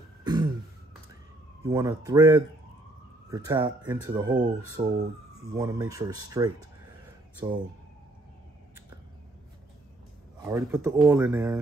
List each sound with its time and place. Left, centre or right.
0.2 s throat clearing: centre
1.7 s speech: centre
10.4 s speech: centre